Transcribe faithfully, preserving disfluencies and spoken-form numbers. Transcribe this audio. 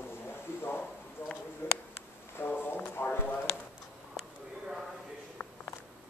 Yeah, keep going, keep going, you're good. Telephone, party line. So here we are in the kitchen.